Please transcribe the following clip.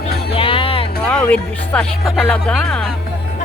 Yan. Wow, with sash pa talaga.